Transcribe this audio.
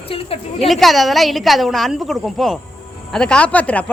இழுக்காத, அதெல்லாம் இழுக்காத. உன்னை அன்பு கொடுக்கும் போ, அதை காப்பாத்துற.